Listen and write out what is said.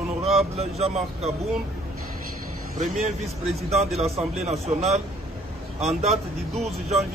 Honorable Jean-Marc Kabund, premier vice-président de l'Assemblée nationale, en date du 12 janvier.